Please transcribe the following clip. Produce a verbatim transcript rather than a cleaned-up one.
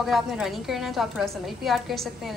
अगर आपने रनी करना है तो आप थोड़ा सा मिल्क भी ऐड कर सकते हैं।